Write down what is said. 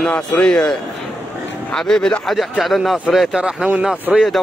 الناصريه حبيبي، لا حد يحكي على الناصريه، ترى إحنا والناصريه.